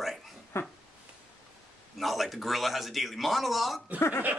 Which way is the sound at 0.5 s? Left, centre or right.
Left.